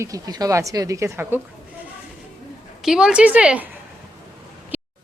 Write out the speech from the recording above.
কি কি সব আছে ওদিকে থাকুক। কি বলছিস রে?